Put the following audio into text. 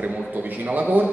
Molto vicino alla corte.